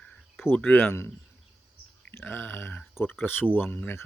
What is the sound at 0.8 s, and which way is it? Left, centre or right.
Speech, left.